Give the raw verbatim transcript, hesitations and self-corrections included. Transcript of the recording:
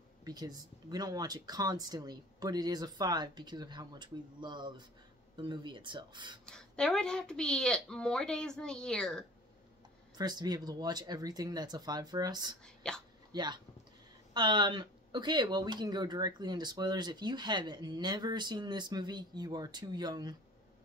Because we don't watch it constantly, but it is a five because of how much we love the movie itself. There would have to be more days in the year. For us to be able to watch everything that's a five for us. Yeah. Yeah. Um, okay, well, we can go directly into spoilers. If you have never seen this movie, you are too young.